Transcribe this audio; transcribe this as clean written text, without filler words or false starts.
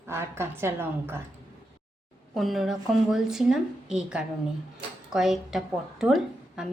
আর কাঁচা লঙ্কা। অন্যরকম বলছিলাম এই কারণে। কয়েকটা পটল আমি।